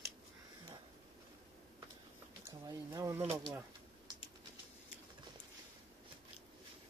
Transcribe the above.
かわいいな、女の子は。